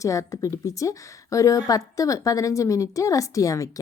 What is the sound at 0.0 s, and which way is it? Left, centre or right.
Speech, left.